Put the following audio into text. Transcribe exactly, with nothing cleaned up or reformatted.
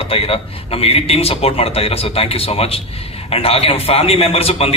ಇದ್ದೀರಾ, ನಮ್ಮ ಇಡೀ ಟೀಮ್ ಸಪೋರ್ಟ್ ಮಾಡ್ತಾ ಇದ್ದೀರಾ. So thank you so much. And ಹಾಗೆ ನಮ್ಮ ಫ್ಯಾಮಿಲಿ ಮೆಂಬರ್ಸು ಬಂದಿದ್ದಾರೆ.